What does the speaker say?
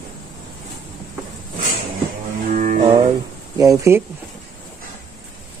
Rồi, ghê phiết.